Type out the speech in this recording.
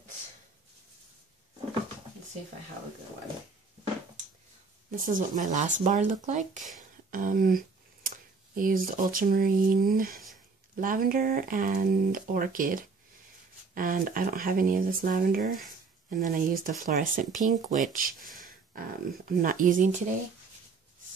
Let's see if I have a good one. This is what my last bar looked like. I used ultramarine, lavender, and orchid. And I don't have any of this lavender. And then I used the fluorescent pink, which I'm not using today.